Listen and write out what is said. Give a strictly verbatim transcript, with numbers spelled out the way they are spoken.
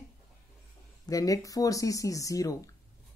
The net force is, is zero.